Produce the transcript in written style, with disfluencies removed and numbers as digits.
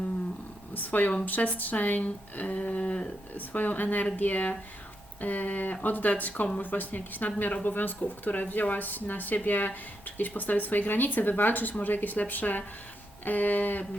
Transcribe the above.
swoją przestrzeń, swoją energię, oddać komuś właśnie jakiś nadmiar obowiązków, które wzięłaś na siebie, czy gdzieś postawić swoje granice, wywalczyć może jakieś lepsze